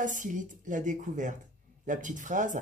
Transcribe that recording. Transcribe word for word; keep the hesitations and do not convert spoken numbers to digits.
Facilite la découverte. La petite phrase.